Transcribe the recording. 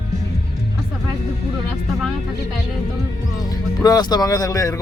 আচ্ছা ভাই, যদি পুরো রাস্তা ভাঙা থাকে তাহলে তো আমি পুরো রাস্তা ভাঙা থাকলে এরকম।